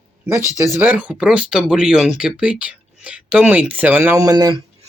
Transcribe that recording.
Бачите, зверху просто бульйон кипить, томиться. Вона у мене.